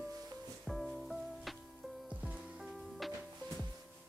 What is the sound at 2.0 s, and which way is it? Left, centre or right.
Music, centre.